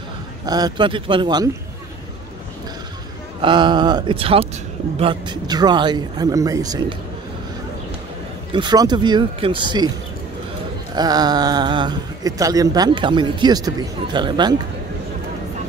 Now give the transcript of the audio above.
2021. It's hot, but dry and amazing. In front of you, you can see Italian Bank. I mean, it used to be Italian Bank.